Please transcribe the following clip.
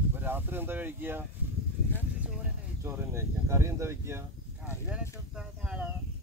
അപ്പൊ രാത്രി എന്താ കഴിക്കുക? ചോറ് തന്നെ കഴിക്കാം. കറി എന്താ വെക്കുക?